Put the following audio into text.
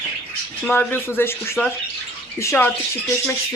Bunlar biliyorsunuz eş kuşlar. Dişi artık çiftleşmek istiyor.